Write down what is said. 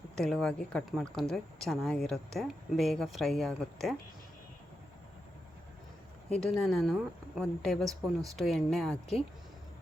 ತೆಳುವಾಗಿ ಕಟ್ ಮಾಡ್ಕೊಂಡ್ರೆ ಚೆನ್ನಾಗಿರುತ್ತೆ, ಬೇಗ ಫ್ರೈ ಆಗುತ್ತೆ. ಇದನ್ನು ನಾನು 1 ಟೇಬಲ್ ಸ್ಪೂನಷ್ಟು ಎಣ್ಣೆ ಹಾಕಿ.